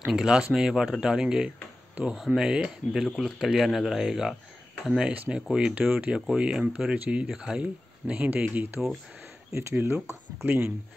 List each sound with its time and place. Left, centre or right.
0.0 s speech: centre; by 8.8 s right
9.5 s speech: right